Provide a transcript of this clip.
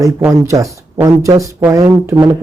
এই 50 পয়েন্ট মানে।